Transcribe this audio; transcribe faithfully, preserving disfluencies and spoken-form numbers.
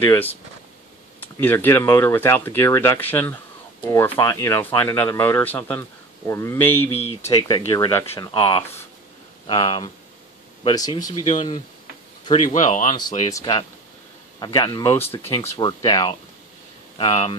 Do is either get a motor without the gear reduction, or find, you know, find another motor or something, or maybe take that gear reduction off. Um, but it seems to be doing pretty well, honestly. It's got, I've gotten most of the kinks worked out. Um,